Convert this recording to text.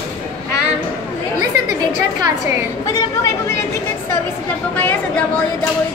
Listen to Big Shot Concert. Pwede na po kayo bumili ng tickets, so visit lang po kayo sa www.